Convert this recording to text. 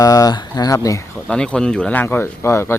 นะครับนี่ตอนนี้คนอยู่ด้านล่างก็